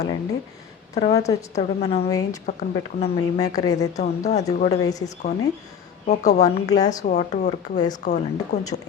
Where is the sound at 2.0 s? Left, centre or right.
Centre.